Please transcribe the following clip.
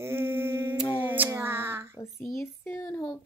We'll see you soon, hopefully.